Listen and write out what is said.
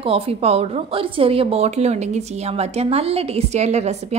Coffee പൗഡറും ഒരു ചെറിയ ബോട്ടിലും ഉണ്ടെങ്കിൽ ചെയ്യാൻ പറ്റിയ നല്ല ടേസ്റ്റി ആയിട്ടുള്ള റെസിപ്പി.